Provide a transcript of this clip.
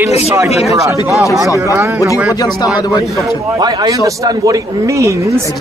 Inside the Quran. Begotten son. What do you understand by the word begotten? I understand what it means.